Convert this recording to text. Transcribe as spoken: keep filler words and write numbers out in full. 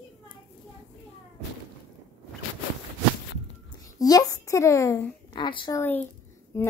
Yes to the, actually, no.